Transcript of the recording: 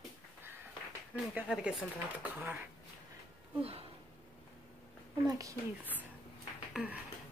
I gotta get something out the car. Ooh. Where my keys?